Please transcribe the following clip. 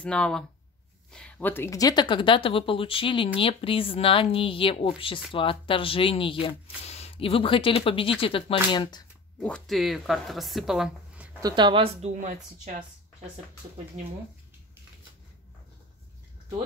Знала. Вот где-то когда-то вы получили непризнание общества, отторжение. И вы бы хотели победить этот момент. Ух ты, карта рассыпала. Кто-то о вас думает сейчас. Сейчас я все подниму.